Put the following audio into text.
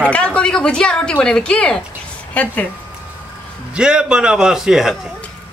काल कोबी के भुजिया रोटी बनेबै की हेतै? जे बनाबह से हेतै।